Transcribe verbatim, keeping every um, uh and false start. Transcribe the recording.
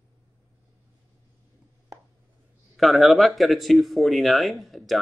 Connor Hellebuyck got a two forty-nine.